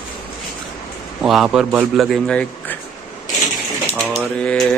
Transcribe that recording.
वहाँ पर बल्ब लगेगा एक, और ये।